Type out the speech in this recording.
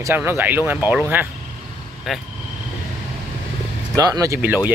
Sao nó gãy luôn em bỏ luôn ha. Đây. Đó, nó chỉ bị lỗi.